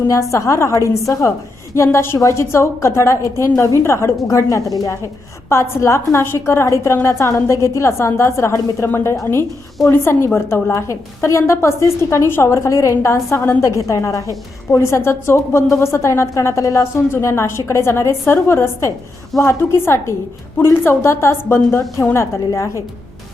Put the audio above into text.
जुन्या सहा रहाडींसह यंदा शिवाजी चौक, कथडा येथे नवीन रहाड उघडण्यात आलेले आहे. 5 लाख नाशिककर रहाडीत रंगण्याचा आनंद घेतील असा अंदाज रहाड मित्रमंडळ आणि पोलिसांनी वर्तवला आहे. तर यंदा 35 ठिकाणी शॉवरखाली रेन डान्सचा आनंद घेता येणार आहे. पोलिसांचा चोख बंदोबस्त तैनात करण्यात आलेला असून जुन्या नाशिककडे जाणारे सर्व रस्ते वाहतुकीसाठी पुढील 14 तास बंद ठेवण्यात आलेले आहे.